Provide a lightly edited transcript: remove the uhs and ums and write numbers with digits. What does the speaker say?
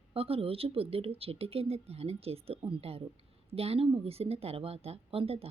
ఒకరోజు బుద్ధుడు చెట్టు కింద ధ్యానం చేస్తూ ఉంటారు. ధ్యానం ముగిసిన తర్వాత కొంత.